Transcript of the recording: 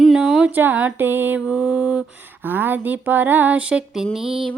ఎన్నో చాటేవు. ఆది పరాశక్తి నీవు.